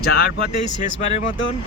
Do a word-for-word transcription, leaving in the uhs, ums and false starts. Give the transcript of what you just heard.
যাওয়ার পথেই শেষবারের মতন।